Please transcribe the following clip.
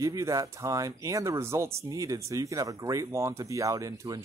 Give you that time and the results needed so you can have a great lawn to be out in to enjoy.